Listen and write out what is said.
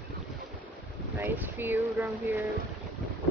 Nice view from here.